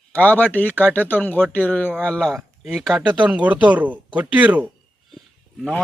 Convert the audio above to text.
కాబట్టి ఈ కట్టెతో కొట్టిరు వల్ల, ఈ కట్టెతో కొడుతారు, కొట్టిర్రు.